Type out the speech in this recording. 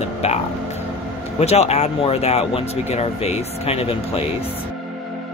The back, which I'll add more of that once we get our vase kind of in place.